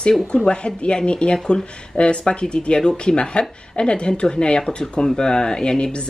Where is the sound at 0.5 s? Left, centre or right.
Left.